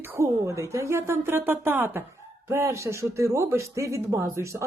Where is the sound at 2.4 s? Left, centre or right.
Right.